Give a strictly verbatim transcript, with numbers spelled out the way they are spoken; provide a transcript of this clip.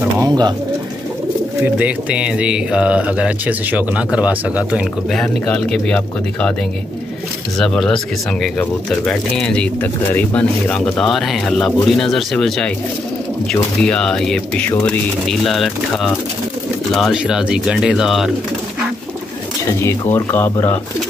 करवाऊँगा, फिर देखते हैं जी। अगर अच्छे से शौक़ ना करवा सका तो इनको बाहर निकाल के भी आपको दिखा देंगे। ज़बरदस्त किस्म के कबूतर बैठे हैं जी, तकरीबन ही रंगदार हैं, अल्लाह बुरी नज़र से बचाए। जोगिया, ये पिशोरी, नीला लट्ठा, लाल शराजी, गंडेदार। अच्छा जी, एक और काबरा।